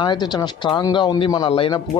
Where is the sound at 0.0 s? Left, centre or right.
Centre.